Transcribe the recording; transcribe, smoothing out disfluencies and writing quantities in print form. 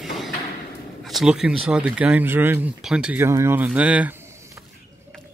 Let's look inside the games room. Plenty going on in there.